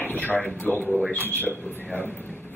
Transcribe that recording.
to try and build a relationship with him.